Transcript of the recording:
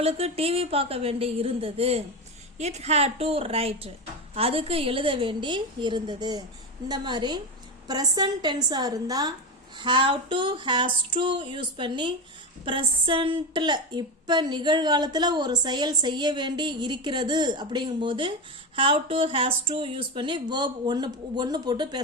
அவளுக்கு டிவி பார்க்க வேண்டி இருந்தது. It had to write. அதுக்கு எழுத வேண்டி இருந்தது. இந்த மாதிரி ப்ரெசன்ட் டென்ஸாக இருந்தால் have to, has to use பண்ணி ப்ரெசண்ட்டில், இப்போ நிகழ்காலத்தில் ஒரு செயல் செய்ய வேண்டி இருக்கிறது அப்படிங்கும்போது have to, has to use பண்ணி வேர்ப் ஒன்று ஒன்று போட்டு.